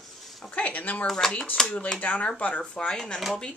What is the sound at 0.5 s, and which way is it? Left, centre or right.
Speech, left.